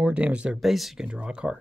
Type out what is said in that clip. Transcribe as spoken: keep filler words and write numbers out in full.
More damage to their base, you can draw a card.